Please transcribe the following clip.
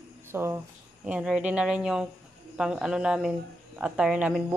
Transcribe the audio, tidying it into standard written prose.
So, ayan, ready na rin yung pang ano namin, attire namin.